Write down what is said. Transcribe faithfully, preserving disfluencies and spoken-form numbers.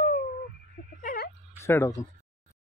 Side आओ तुम।